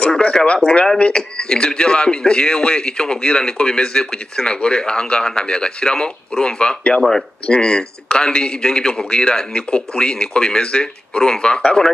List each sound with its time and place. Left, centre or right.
0.0 s speech: left
7.0 s speech: centre
7.4 s speech: left